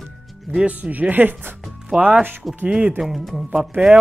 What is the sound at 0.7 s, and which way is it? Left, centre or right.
Speech, right.